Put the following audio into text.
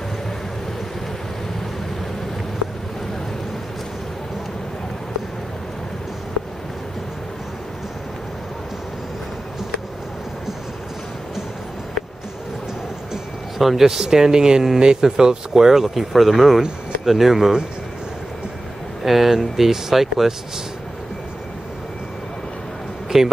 So I'm just standing in Nathan Phillips Square looking for the moon, the new moon, and the cyclists came